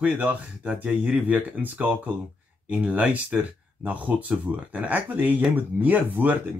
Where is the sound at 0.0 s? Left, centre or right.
Right.